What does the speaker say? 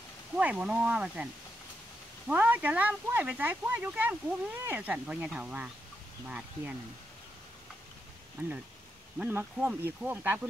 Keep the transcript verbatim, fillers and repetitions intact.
ควายบ่นอว่าซั่น ว่าจะล่ามควายไปใส่ควายอยู่แก้มกูพี่สั่นพ่อใหญ่เฒ่าว่า บาดเทียนั่น มันเลย มันมาโค้มอีกโค้มกลับขึ้น